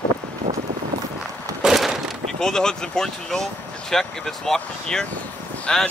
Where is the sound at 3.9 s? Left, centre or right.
Centre.